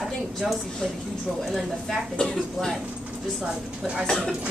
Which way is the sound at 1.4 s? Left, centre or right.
Centre.